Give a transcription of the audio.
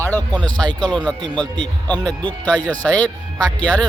બાળકોને સાયકલો નથી મળતી. અમને દુઃખ થાય છે સાહેબ. આ ક્યારે?